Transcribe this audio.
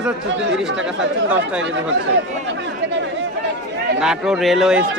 30 টাকা চাচ্ছেন, 10 টাকা কেজি হচ্ছে। নাটোর রেলওয়ে।